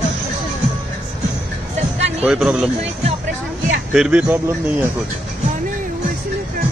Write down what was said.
सबका। कोई प्रॉब्लम नहीं। ऑपरेशन किया। फिर भी प्रॉब्लम नहीं है कुछ। हाँ, नहीं, वो इसीलिए।